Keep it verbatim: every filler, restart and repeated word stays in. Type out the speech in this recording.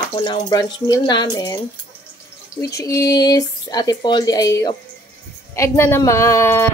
Ako ng brunch meal namin, which is Ate Polly ay egg na naman.